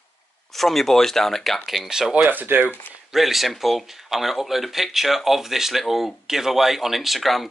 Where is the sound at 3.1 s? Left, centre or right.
Centre.